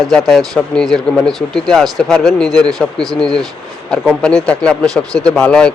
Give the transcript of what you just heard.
যাতায়াত সব নিজের, মানে ছুটিতে আসতে পারবেন, নিজের সব কিছু নিজের। আর কোম্পানি থাকলে আপনার সবচেয়ে ভালো হয়।